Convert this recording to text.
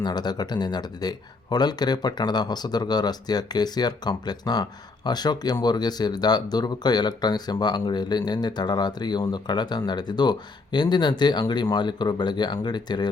ನಡೆದ ಘಟನೆ ನಡೆದಿದೆ. ಹೊಳಲ್ಕೆರೆ ಪಟ್ಟಣದ ಹೊಸದುರ್ಗ ರಸ್ತೆಯ ಕೆಸಿಆರ್ ಕಾಂಪ್ಲೆಕ್ಸ್ನ ಅಶೋಕ್ ಎಂಬುವರಿಗೆ ಸೇರಿದ ದುರ್ವಿಕ ಎಲೆಕ್ಟ್ರಾನಿಕ್ಸ್ ಎಂಬ ಅಂಗಡಿಯಲ್ಲಿ ನಿನ್ನೆ ತಡರಾತ್ರಿ ಈ ಒಂದು ಕಳ್ಳತನ ನಡೆದಿದ್ದು, ಎಂದಿನಂತೆ ಅಂಗಡಿ ಮಾಲೀಕರು ಬೆಳಗ್ಗೆ ಅಂಗಡಿ ತೆರೆಯಲು.